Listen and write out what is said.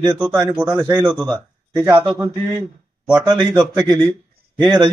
देत होता आणि बोटाला शाई लावत होता. त्याच्या हातातून ती बॉटल ही जप्त केली. हे.